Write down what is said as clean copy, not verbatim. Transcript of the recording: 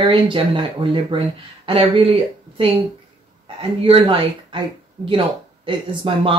Gemini or Libran, and I really think, and you're like, you know, is my mom.